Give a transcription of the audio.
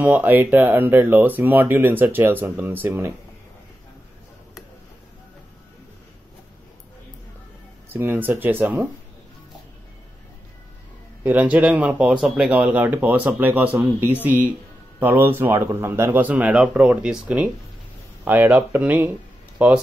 800లో SIM module insert చేయాల్సి ఉంటుంది. సిమ్ని insert చేసాము. ఇది రన్ చేయడానికి మనకు పవర్ సప్లై కావాలి కాబట్టి పవర్ సప్లై కోసం DC 12 volts వాడుకుంటున్నాం. దానికోసం అడాప్టర్ ఒకటి తీసుకుని ఆ అడాప్టర్ని పవర్